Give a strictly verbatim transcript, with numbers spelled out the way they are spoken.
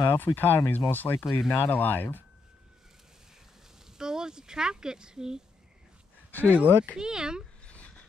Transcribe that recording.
Well, if we caught him, he's most likely not alive. But what if the trap gets me? See, look. See him.